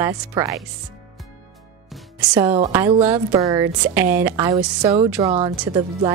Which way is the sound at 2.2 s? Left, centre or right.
Centre.